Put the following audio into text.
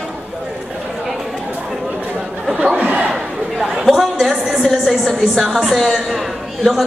Oh. Mukhang destined sila sa isa't isa kasi look at